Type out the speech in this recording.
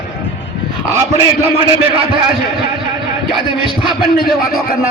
આપણે એટલા માટે ભેગા થયા છે કે આજે વિસ્થાપનની જે વાતો કરનાર.